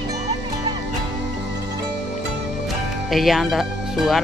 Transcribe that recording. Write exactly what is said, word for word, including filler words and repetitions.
Ella anda su